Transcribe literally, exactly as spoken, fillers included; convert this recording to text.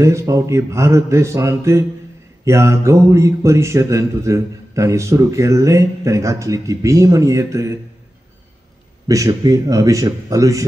फावटी भारत देशांत ह्या गवळीक परिशदेंत तांणी सुरू केल्लें, तांणी घातली ती बी म्हणयेत बिशप बिशप अलोशियस.